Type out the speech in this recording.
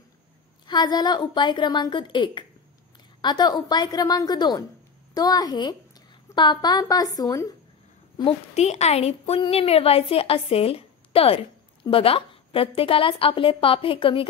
हा झाला उपाय क्रमांक 1. आता उपाय क्रमांक 2 तो आहे पापापासून मुक्ती आणि पुण्य मिळवायचे असेल तर बघा, प्रत्येकालाच आपले पाप हे कमी.